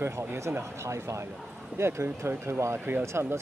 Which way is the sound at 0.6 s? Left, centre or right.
Right.